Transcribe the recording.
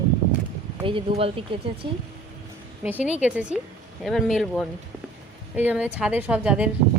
এই যে দু বালতি কেচেছি, মেশিনেই কেচেছি, এবার মেলবো আমি। এই যে আমাদের ছাদে সব যাদের।